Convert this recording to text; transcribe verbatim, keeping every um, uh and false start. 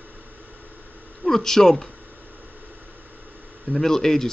What a chump. In the Middle Ages,